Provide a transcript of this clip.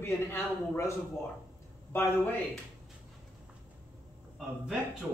Be an animal reservoir. By the way, a vector.